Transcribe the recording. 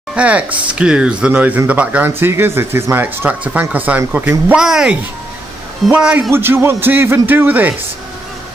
Excuse the noise in the background, Tigers. It is my extractor fan 'cause I'm cooking. Why? Why would you want to even do this?